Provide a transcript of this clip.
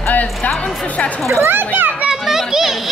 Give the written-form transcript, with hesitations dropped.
That one's for Chateau Look at the monkey.